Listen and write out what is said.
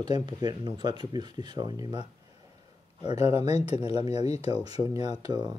Tempo che non faccio più sti sogni, ma raramente nella mia vita ho sognato.